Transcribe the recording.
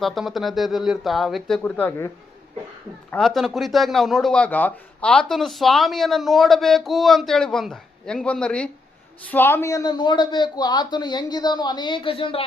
19ನೇ ಅಧ್ಯಾಯದಲ್ಲಿರ್ತಾ ಆ ವ್ಯಕ್ತಿಯ ಕುರಿತಾಗಿ, ಆತನ ಕುರಿತಾಗಿ ನಾವು ನೋಡುವಾಗ ಆತನು ಸ್ವಾಮಿಯನ್ನು ನೋಡಬೇಕು ಅಂತೇಳಿ ಬಂದ. ಹೆಂಗೆ ಬಂದ ರೀ? ಸ್ವಾಮಿಯನ್ನು ನೋಡಬೇಕು. ಆತನು ಹೆಂಗಿದಾನೋ ಅನೇಕ ಜನರು.